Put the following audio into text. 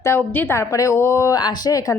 অবধি, তারপরে ও আসে এখান।